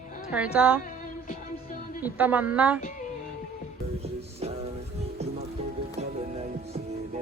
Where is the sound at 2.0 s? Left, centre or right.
Centre.